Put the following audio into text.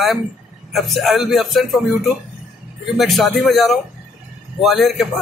I will be absent from YouTube क्योंकि मैं एक शादी में जा रहा हूँ ग्वालियर के पास।